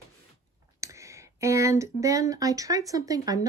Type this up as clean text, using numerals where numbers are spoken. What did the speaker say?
And then I tried something I'm